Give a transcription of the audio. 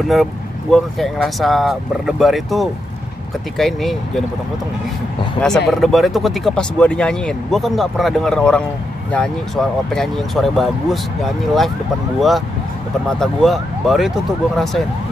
Bener, gue kayak ngerasa berdebar itu ketika ini, jangan potong-potong nih. Ngerasa berdebar itu ketika pas gue dinyanyiin. Gue kan nggak pernah denger orang nyanyi, suara penyanyi yang suaranya bagus nyanyi live depan gue, depan mata gue. Baru itu tuh gue ngerasain.